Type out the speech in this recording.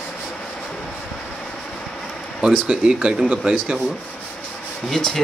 और इसका एक आइटम का प्राइस क्या होगा? ये 6।